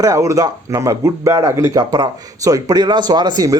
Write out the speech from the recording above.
அவர் தான் நம்ம good bad அக்லிக்கு அப்புறம். ஸோ இப்படியெல்லாம் சுவாரஸ்யம்.